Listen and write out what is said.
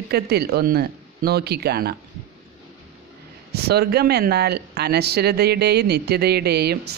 ചുരുക്കത്തിൽ ഒന്ന് നോക്കിക്കാണാം. സ്വർഗം എന്നാൽ അനശ്വരതയുടെയും നിത്യതയുടെയും.